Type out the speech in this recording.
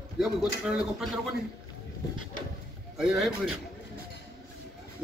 Ya, pues, ¿cuánto le compraste al weón? Ahí, pues, mira.